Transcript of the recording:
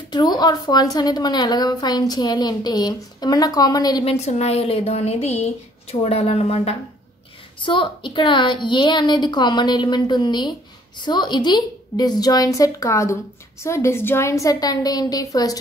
True or false అనేది మనం ఎలాగ ఫైండ్ చేయాలి అంటే ఏమన్నా కామన్ ఎలిమెంట్స్ ఉన్నాయో లేదో అనేది చూడాలన్నమాట. సో ఇక్కడ ఏ అనేది కామన్ ఎలిమెంట్ ఉంది, సో ఇది డిస్జాయింట్ సెట్ కాదు. So disjoint set అంటే ఏంటి? ఫస్ట్